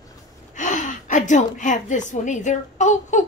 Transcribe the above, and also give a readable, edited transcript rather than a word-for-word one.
I don't have this one either. Oh,